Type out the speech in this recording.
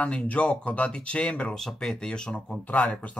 In gioco da dicembre, lo sapete, io sono contrario a questa